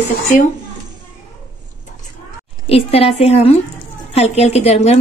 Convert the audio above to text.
सकते हो। इस तरह से हम हल्के हल्के गरम गरम।